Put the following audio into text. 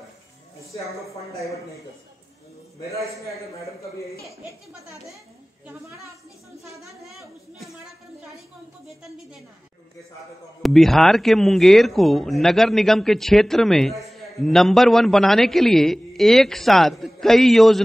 उससे हम लोग फंड डाइवर्ट नहीं कर सकते। मेरा इसमें अगर मैडम का भी यही एक चीज बता दें कि हमारा अपनी संसाधन है, उसमें हमारा कर्मचारी को हमको वेतन भी देना है। उनके साथ है तो हम लोग बिहार के मुंगेर को नगर निगम के क्षेत्र में नंबर 1 बनाने के लिए एक साथ कई योजना।